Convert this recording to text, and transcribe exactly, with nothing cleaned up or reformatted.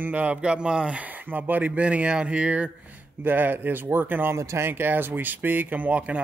And, uh, I've got my, my buddy Benny out here that is working on the tank as we speak. I'm walking out.